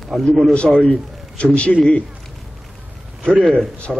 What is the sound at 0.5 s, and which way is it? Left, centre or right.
Speech, left.